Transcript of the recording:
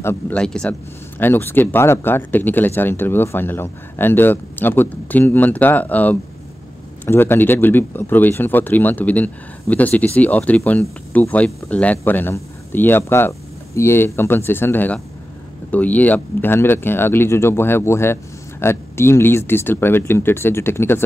अब लाइक के साथ। एंड उसके बाद आपका technical HR interview का final round. And आपको 3 मंथ का जो है candidate will be probation for 3 month with a CTC of 3.25 lakh per annum। तो ये आपका ये कंपनसेशन रहेगा, तो ये आप ध्यान में रखें। अगली जो जॉब है वो है team lease digital private limited से, जो टेक्निकल।